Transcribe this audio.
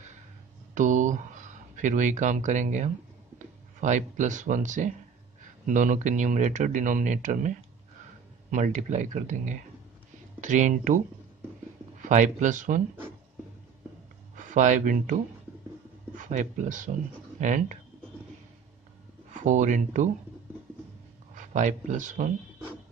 तो फिर वही काम करेंगे हम, 5 प्लस 1 से दोनों के न्यूमरेटर डिनोमिनेटर में मल्टीप्लाई कर देंगे। 3 into 5 plus 1, 5 into 5 plus 1 and 4 into 5 plus 1।